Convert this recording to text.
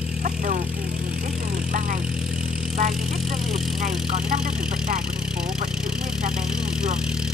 bắt đầu kỳ nghỉ Tết Dương lịch 3 ngày. Và dịp Tết Dương lịch này có 5 đơn vị vận tải của thành phố vẫn giữ nguyên giá vé như ngày thường.